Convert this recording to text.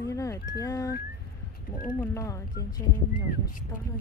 Như này thì mỗi một nọ trên trên nhỏ nhỏ to.